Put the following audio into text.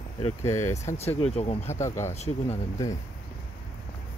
이렇게 산책을 조금 하다가 출근하는데.